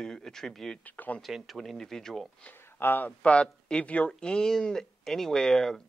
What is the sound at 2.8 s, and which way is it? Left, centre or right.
Speech, left.